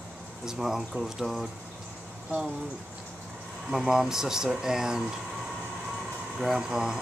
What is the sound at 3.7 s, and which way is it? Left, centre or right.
Speech, centre.